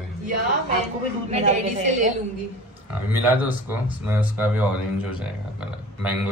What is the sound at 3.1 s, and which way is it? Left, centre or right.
A man's voice, centre.